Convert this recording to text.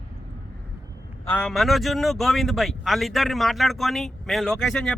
మనోజును గోవింద్ భాయ్ వాళ్ళిద్దరిని మాట్లాడుకొని మేము లొకేషన్.